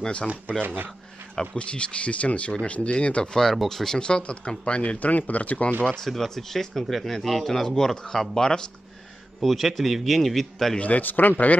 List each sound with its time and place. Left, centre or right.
0.0 s speech: left
0.6 s speech: right
1.6 s speech: left
3.6 s speech: centre
4.0 s speech: left
4.9 s speech: left
5.7 s speech: right
5.9 s speech: centre
9.4 s a man's voice: centre
10.8 s a man's voice: left